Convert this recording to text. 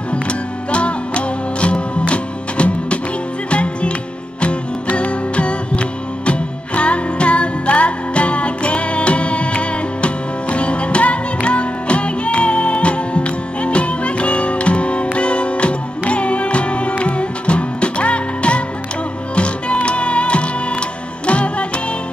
向こう。ミツバチブンブン花畑、日向に木陰、蛇はひ船、バッタも飛んで回り。